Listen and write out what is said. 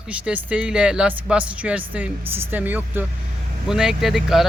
Akış desteğiyle lastik basınç uyarı sistemi yoktu. Bunu ekledik.